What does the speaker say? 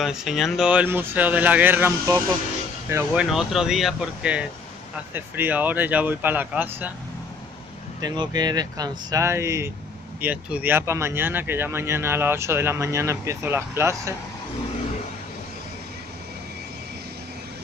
Enseñando el Museo de la Guerra un poco, pero bueno, otro día porque hace frío ahora y ya voy para la casa. Tengo que descansar y estudiar para mañana, que ya mañana a las 8 de la mañana empiezo las clases.